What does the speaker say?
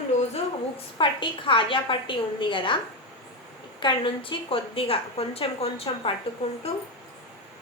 Loose ఉక్స్ పట్టి ఖాజా పట్టి ఉంది కదా, ఇక్కడ నుంచి కొద్దిగా కొంచెం కొంచెం పట్టుకుంటూ.